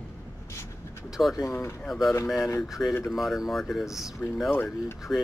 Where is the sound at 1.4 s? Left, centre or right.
Left.